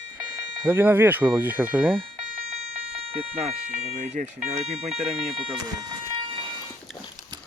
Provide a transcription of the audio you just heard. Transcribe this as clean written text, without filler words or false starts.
Będzie na wierzchu chyba gdzieś, Kasper, nie? 15, pokazuje 10, ale pinpointerem mi nie pokazuje.